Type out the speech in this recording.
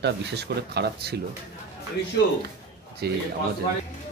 বিশেষ করে খারাপ ছিল যে আমাদের।